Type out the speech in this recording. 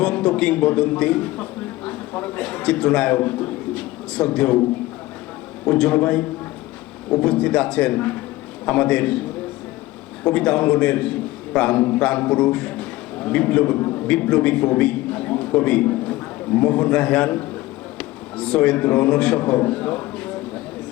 জীবন্ত কিংবদন্তি চিত্রনায়ক শ্রদ্ধেয় উজ্জ্বল ভাই উপস্থিত আছেন, আমাদের কবিতা অঙ্গনের প্রাণপুরুষ বিপ্লবী কবি মোহন রায়হান, সৈয়দ রৌনক সহ।